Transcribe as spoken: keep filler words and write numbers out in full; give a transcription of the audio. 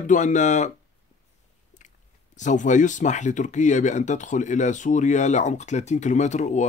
يبدو أن سوف يسمح لتركيا بأن تدخل إلى سوريا لعمق ثلاثين كيلومتر.